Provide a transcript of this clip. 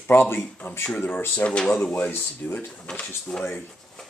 Probably, I'm sure there are several other ways to do it, and that's just the way.